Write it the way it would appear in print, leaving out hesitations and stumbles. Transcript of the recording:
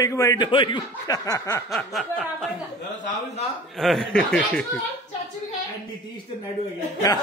एक बाइट, एक। नीतीश ते नायडू।